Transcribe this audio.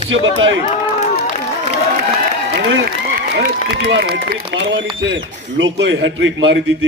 બતાવી અને બીજી વાર હેટ્રિક મારવાની છે. લોકોએ હેટ્રિક મારી દીધી.